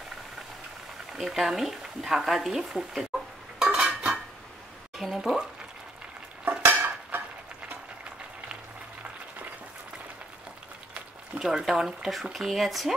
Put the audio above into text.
এটা আমি ঢাকা দিয়ে ফুটতে রেখে নেব। জলটা অনেকটা শুকিয়ে গেছে।